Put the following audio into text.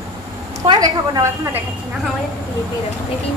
পরে দেখাবো না, এখন আর দেখাচ্ছি না। আমার একটা ক্লিপ দেখি।